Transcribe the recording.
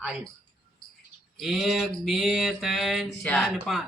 એક, બે, ત્રણ, ચાર ને પાંચ.